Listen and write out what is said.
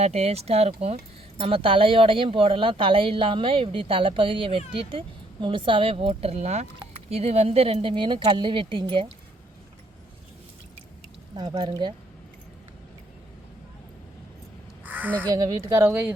டேஸ்ட்டாக இருக்கும். நம்ம தலையோடையும் போடலாம், தலை இல்லாமல் இப்படி தலைப்பகுதியை வெட்டிட்டு முழுசாகவே போட்டுடலாம். இது வந்து ரெண்டு மீனும் கல் வெட்டிங்க. நான் பாருங்கள், இன்றைக்கி எங்கள் வீட்டுக்காரவங்க.